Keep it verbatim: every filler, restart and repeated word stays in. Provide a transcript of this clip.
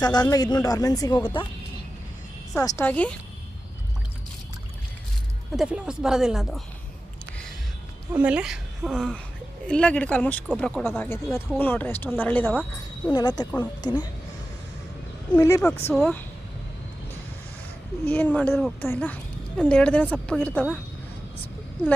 ಅದಾದ್ಮೇಲೆ ಇದನ್ನು ಡಾರ್ಮೆನ್ಸಿಗೆ ಹೋಗುತ್ತಾ. ಸೊ ಅಷ್ಟಾಗಿ ಮತ್ತು ಫ್ಲವರ್ಸ್ ಬರೋದಿಲ್ಲ ಅದು. ಆಮೇಲೆ ಎಲ್ಲ ಗಿಡಕ್ಕೆ ಆಲ್ಮೋಸ್ಟ್ ಗೊಬ್ಬರ ಕೊಡೋದಾಗಿದೆ. ಇವತ್ತು ಹೂವು ನೋಡ್ರಿ ಎಷ್ಟೊಂದು ಅರಳಿದಾವ. ಇವನ್ನೆಲ್ಲ ತೆಕ್ಕೊಂಡು ಹೋಗ್ತೀನಿ. ಮಿಲಿ ಬಗ್ಸು ಏನು ಮಾಡಿದ್ರು ಹೋಗ್ತಾಯಿಲ್ಲ. ಒಂದು ಎರಡು ದಿನ ಸಪ್ಪಗಿರ್ತವೆ.